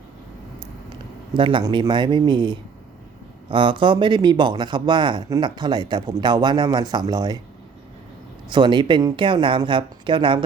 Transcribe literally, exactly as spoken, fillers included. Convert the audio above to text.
ด้านหลังมีไหมไม่มี เอ่อก็ไม่ได้มีบอกนะครับว่าน้ำหนักเท่าไหร่แต่ผมเดาว่าน่าประมาณสามร้อย ส่วนนี้เป็นแก้วน้ำครับ แก้วน้ำ